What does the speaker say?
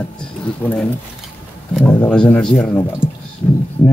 I ponent de les energies renovables.